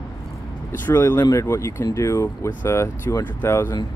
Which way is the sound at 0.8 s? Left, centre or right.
Left.